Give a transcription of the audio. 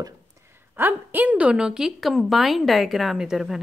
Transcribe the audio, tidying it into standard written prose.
अब इन दोनों की कंबाइंड डायग्राम इधर बना।